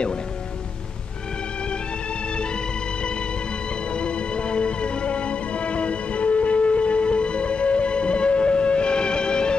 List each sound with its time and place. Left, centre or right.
2.3 s music: left